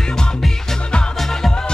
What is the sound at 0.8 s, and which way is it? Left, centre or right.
Music, left.